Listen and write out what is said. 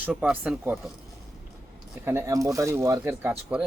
100% cotton. এখানে embroidery ওয়ার্কের কাজ করে।